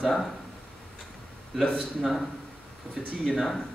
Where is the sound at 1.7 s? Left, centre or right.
Centre.